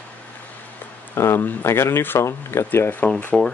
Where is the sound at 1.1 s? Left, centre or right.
Left.